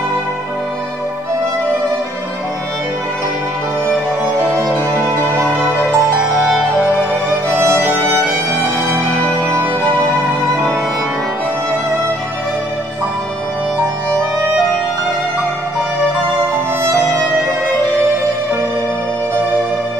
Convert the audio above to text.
(no speech)